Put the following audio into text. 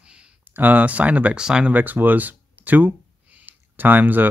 Sine of x. Sine of x was 2 times